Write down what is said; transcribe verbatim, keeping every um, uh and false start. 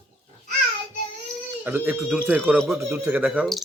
আর একটু দূর থেকে করাবো, একটু দূর থেকে দেখাও।